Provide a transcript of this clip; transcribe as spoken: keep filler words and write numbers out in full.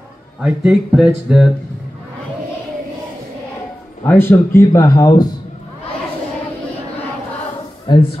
I take pledge that I shall keep my house and.